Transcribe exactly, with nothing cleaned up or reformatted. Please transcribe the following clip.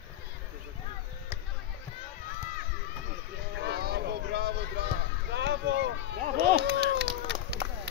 Brawo, brawo, brawo! Brawo! Brawo!